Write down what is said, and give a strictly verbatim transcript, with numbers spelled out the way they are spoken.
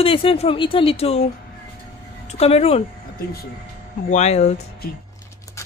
They sent from Italy to to Cameroon. I think so. Wild.